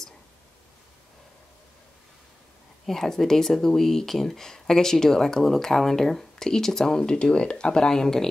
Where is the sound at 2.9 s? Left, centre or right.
Centre.